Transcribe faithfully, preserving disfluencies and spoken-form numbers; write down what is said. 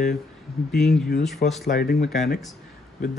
being used for sliding mechanics with